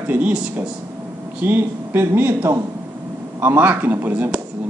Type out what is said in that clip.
Características que permitam a máquina, por exemplo, fazendo